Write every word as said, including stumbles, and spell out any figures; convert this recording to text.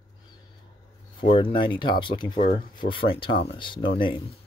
For ninety Topps, looking for, for Frank Thomas. No name.